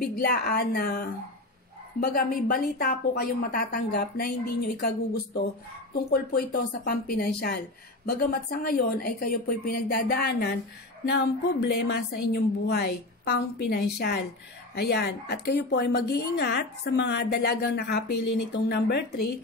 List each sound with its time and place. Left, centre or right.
0.0 s a woman's voice: left
18.1 s speech: left
18.5 s a woman's voice: left